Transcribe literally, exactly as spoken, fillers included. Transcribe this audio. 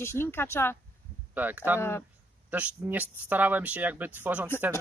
Gdzieś linka trzeba. Tak, tam E, też nie starałem się jakby tworząc ten